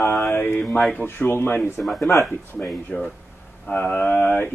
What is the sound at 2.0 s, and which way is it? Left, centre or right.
Speech, left.